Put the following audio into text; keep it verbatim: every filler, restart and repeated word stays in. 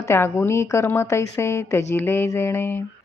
त्यागुनी कर्म तैसे त्यजिले जेणे.